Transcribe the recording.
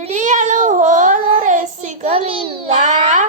ಹಿಡಿಯಲು ಹೋದರೆ ಸಿಗಲಿಲ್ಲ.